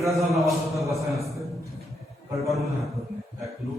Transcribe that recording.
नावाचं तर रसायन असते, कळपार म्हणून हरकत नाही. बॅक्लो.